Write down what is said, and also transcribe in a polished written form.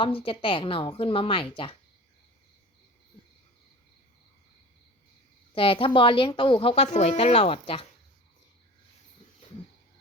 อมที่จะแตกหน่อขึ้นมาใหม่จ้ะ แต่ถ้าบอลเลี้ยงตู้เขาก็สวยตลอดจ้ะ